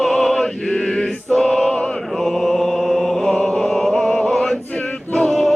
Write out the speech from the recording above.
Своїй сторонці.